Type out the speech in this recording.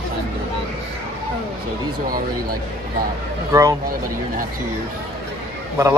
Tiny little babies. So these are already like about grown. Probably about a year and a half, 2 years. But a